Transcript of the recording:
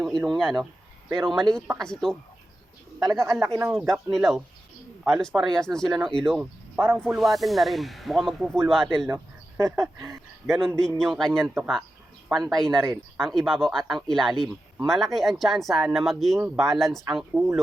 Yung ilong niya, no? Pero maliit pa kasi to. Talagang ang laki ng gap nila, oh. Halos parehas lang sila ng ilong. Parang full wattle na rin. Mukhang magpo full wattle, no? Ganon din yung kanyang tuka. Pantay na rin ang ibabaw at ang ilalim. Malaki ang tsansa na maging balance ang ulo.